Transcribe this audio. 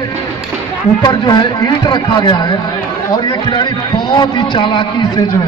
ऊपर जो है ईंट रखा गया है और ये खिलाड़ी बहुत ही चालाकी से जो है।